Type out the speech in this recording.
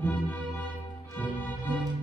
(no speech)